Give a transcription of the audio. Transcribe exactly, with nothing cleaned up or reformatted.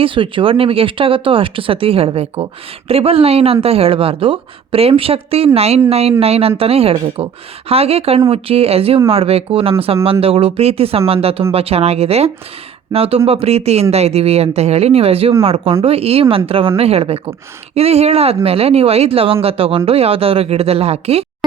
ಈ switch word ನಿಮಗೆ ಎಷ್ಟಾಗುತ್ತೋ ಅಷ್ಟು ಸತಿ ಹೇಳಬೇಕು. ಟ್ರಿಬಲ್ ನೈನ್ ಅಂತ ಹೇಳಬಾರ್ದು, ಪ್ರೇಮ್ ಶಕ್ತಿ nine nine nine ಅಂತಲೇ ಹೇಳಬೇಕು. ಹಾಗೆ ಕಣ್ಮುಚ್ಚಿ ಅಸ್ಯೂಮ್ ಮಾಡಬೇಕು, ನಮ್ಮ ಸಂಬಂಧಗಳು, ಪ್ರೀತಿ ಸಂಬಂಧ ತುಂಬ ಚೆನ್ನಾಗಿದೆ, ನಾವು ತುಂಬ ಪ್ರೀತಿಯಿಂದ ಇದ್ದೀವಿ ಅಂತ ಹೇಳಿ ನೀವು ಅಸ್ಯೂಮ್ ಮಾಡಿಕೊಂಡು ಈ ಮಂತ್ರವನ್ನು ಹೇಳಬೇಕು. ಇದು ಹೇಳಾದಮೇಲೆ ನೀವು ಐದು ಲವಂಗ ತೊಗೊಂಡು ಯಾವುದಾದ್ರೂ ಗಿಡದಲ್ಲಿ ಹಾಕಿ.